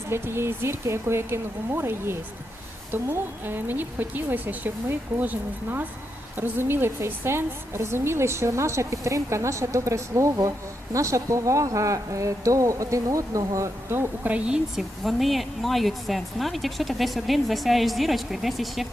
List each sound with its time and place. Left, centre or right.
0.1 s a woman's voice: right
13.9 s speech: right
14.3 s speech: centre
14.8 s speech: centre